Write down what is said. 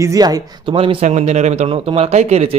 Easy आहे, तुम्हाला मी सांगून देणार आहे मित्रांनो. तुम्हाला काय करायचं?